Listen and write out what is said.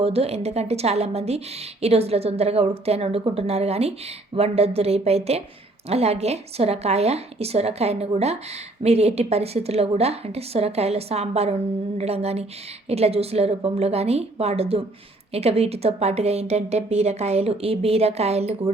ఎందుకంటే చాలామంది ఈ రోజుల్లో తొందరగా ఉడుకుతాయని వండుకుంటున్నారు, కానీ వండొద్దు రేపైతే. అలాగే సొరకాయ, ఈ సొరకాయను కూడా మీరు ఎట్టి పరిస్థితుల్లో కూడా అంటే సొరకాయల సాంబార్ వండడం కానీ ఇట్లా జ్యూసుల రూపంలో కానీ వాడొద్దు. ఇక వీటితో పాటుగా ఏంటంటే బీరకాయలు, ఈ బీరకాయలు కూడా.